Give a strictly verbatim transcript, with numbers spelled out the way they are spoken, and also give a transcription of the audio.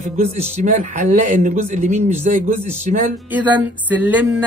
في الجزء الشمال هنلاقي ان الجزء اليمين مش زي الجزء الشمال. إذا سلمنا.